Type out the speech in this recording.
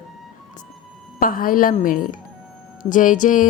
पाहायला मिळेल. जय जय.